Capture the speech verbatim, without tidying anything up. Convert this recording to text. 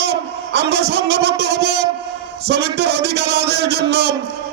আমরা সংঘবদ্ধ হব শ্রমিকদের অধিকার আদায়ের জন্য।